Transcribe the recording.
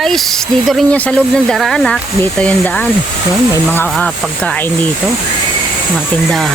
Guys, dito rin yan sa loob ng Daranak. Dito yung daan. Yun, may mga pagkain dito. Mga tindahan.